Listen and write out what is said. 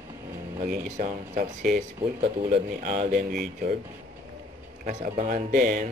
Maging isang successful katulad ni Alden Richards. Kasi abangan din.